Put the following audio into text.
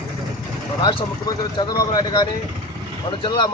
రాష్ట్ర ముఖ్యమంత్రి చంద్రబాబు నాయుడు కానీ, మన జిల్లా.